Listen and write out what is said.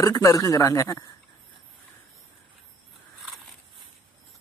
நறுக்கு நறுக்குங்கிறாங்க.